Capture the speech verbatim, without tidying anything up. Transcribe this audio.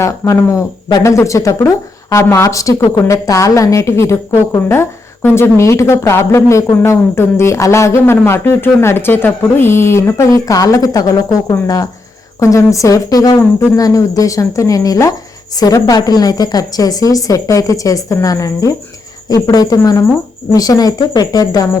మనము బండలు తుడిచేటప్పుడు ఆ మాప్ స్టిక్ ఉండే తాళ్ళు అనేటివి ఇరుక్కోకుండా కొంచెం నీట్గా ప్రాబ్లం లేకుండా ఉంటుంది. అలాగే మనం అటు ఇటు నడిచేటప్పుడు ఈ ఇనుపది కాళ్ళకి తగలకోకుండా కొంచెం సేఫ్టీగా ఉంటుందనే ఉద్దేశంతో నేను ఇలా సిరప్ బాటిల్ని అయితే కట్ చేసి సెట్ అయితే చేస్తున్నానండి. ఇప్పుడైతే మనము మిషన్ అయితే పెట్టేద్దాము.